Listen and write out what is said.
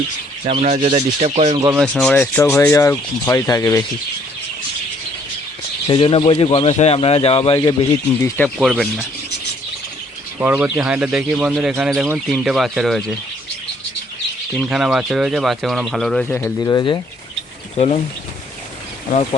আপনারা যদি ডিস্টার্ব করেন গরমের সময়, ওরা স্ট্রোক হয়ে যাওয়ার ভয় থাকে বেশি। সেই জন্য বলছি গরমের সময় আপনারা জাভা পাখিকে বেশি ডিস্টার্ব করবেন না। পরবর্তী হাঁড়িটা দেখি বন্ধুরা, এখানে দেখুন তিনটে বাচ্চা রয়েছে, তিনখানা বাচ্চা রয়েছে। বাচ্চাগুলো ভালো রয়েছে, হেলদি রয়েছে। চলুন আমার।